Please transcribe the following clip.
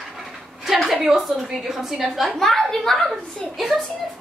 كم تبي يوصل الفيديو؟ 50,000 like؟ ما أدري، ما اعرف، نسيت. اي 50,000.